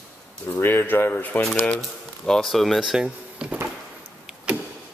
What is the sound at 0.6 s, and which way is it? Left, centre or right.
Speech, left.